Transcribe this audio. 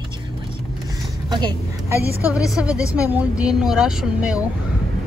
Ok, a zis că vreți să vedeți mai mult din orașul meu.